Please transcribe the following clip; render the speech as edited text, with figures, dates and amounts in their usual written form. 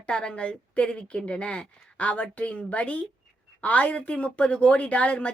வட்டாரங்கள் தெரிவிக்கின்றன. அவற்றின்படி 1030 கோடி டாலர்.